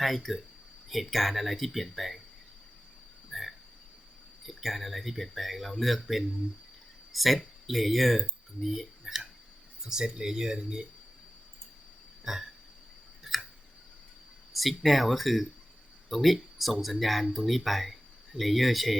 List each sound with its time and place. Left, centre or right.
0.0 s speech: centre
3.3 s a sound: centre
4.4 s speech: centre
7.1 s speech: centre
9.8 s speech: centre
12.2 s burping: centre
14.5 s speech: centre